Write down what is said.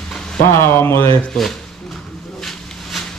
Paja vamos de esto.